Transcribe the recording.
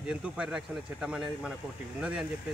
జంతు పరిరక్షణ చట్టం అనేది మనకు ఒకటి ఉన్నది అని చెప్పి.